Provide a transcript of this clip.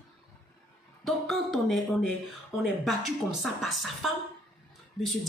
Donc quand on est battu comme ça par sa femme, M.